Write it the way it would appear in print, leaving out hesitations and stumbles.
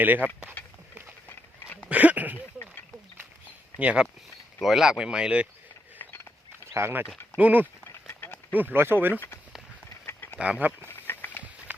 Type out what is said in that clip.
เลยครับ เนี่ยครับรอยลากใหม่ๆเลย ช้างน่าจะนู่นนู่น นู่นรอยโซ่ไปนู่น ตามครับ